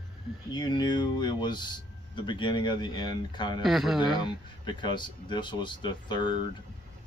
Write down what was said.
You knew it was the beginning of the end kind of for them, because this was the third